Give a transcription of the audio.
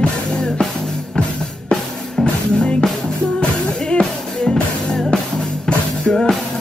Make you smile, yeah. Girl.